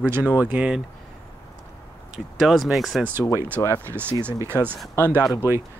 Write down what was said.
Original again. It does make sense to wait until after the season because undoubtedly